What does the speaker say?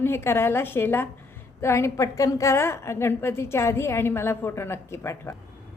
हे करायला शेला तर आणि पटकन करा गणपतीच्या आधी आणि मला फोटो नक्की पाठवा.